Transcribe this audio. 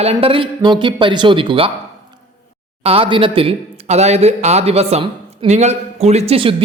കലണ്ടറിൽ നോക്കി പരിശോധിക്കുക. ആ ദിനത്തിൽ, അതായത് ആ ദിവസം നിങ്ങൾ കുളിച്ച് ശുദ്ധി.